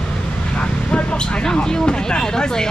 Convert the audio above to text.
好像几乎每一台都这样。